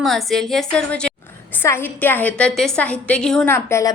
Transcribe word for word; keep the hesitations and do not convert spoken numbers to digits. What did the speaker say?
असेल, हे सर्व जे साहित्य आहे तर ते साहित्य घेऊन आपल्याला.